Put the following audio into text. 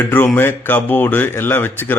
Bedroom, cupboard எல்லாம் வச்சுக்கிற.